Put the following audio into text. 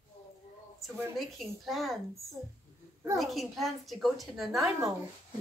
So we're making plans. We're making plans to go to Nanaimo.